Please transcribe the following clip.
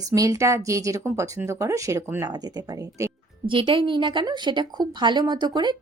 স্মেলটা যে যেরকম পছন্দ করো সেরকম নেওয়া যেতে পারে। তো যেটাই নিই না কেন সেটা খুব ভালো মতো করে।